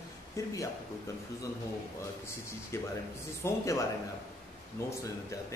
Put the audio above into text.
फिर भी आपको कोई कंफ्यूजन हो किसी चीज़ के बारे में, किसी सॉन्ग के बारे में आप नोट्स लेना चाहते हैं।